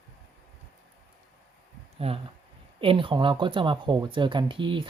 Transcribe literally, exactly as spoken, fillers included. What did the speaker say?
อ่า n ของเราก็จะมาโผล่เจอกันที่